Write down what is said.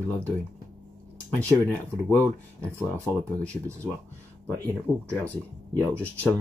We love doing and sharing it out for the world and for our fellow PokeTubers as well. But you know, oh, drowsy. Yeah, just chilling.